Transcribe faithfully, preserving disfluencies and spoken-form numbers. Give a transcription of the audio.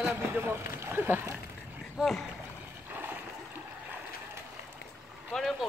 Lang video mo. Paano yung